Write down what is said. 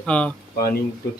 हाँ। पानी तो।